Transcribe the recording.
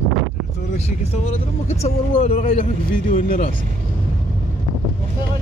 كتصور داكشي كيصور هذا ما كتصور والو، راه غيلوح لك الفيديو هنا راسك.